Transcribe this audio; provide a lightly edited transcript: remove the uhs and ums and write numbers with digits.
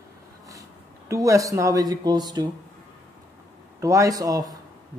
2s now is equals to twice of